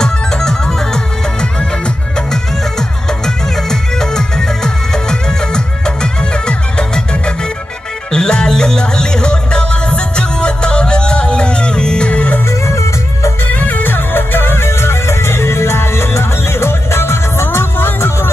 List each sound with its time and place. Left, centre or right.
0.0 s music: centre
3.3 s music: centre; by 12.4 s left
12.6 s music: left
13.5 s music: left